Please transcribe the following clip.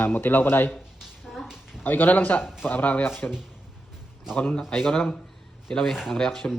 Motilaw ko dai. Ha? Ay, ikaw na lang sa para reaction. Ako na lang. Ay, ikaw na lang. Tilaw eh, ang reaction.